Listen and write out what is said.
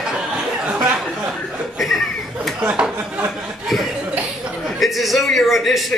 It's as though you're auditioning.